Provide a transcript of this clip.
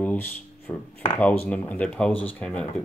Rules for posing them, and their poses came out a bit.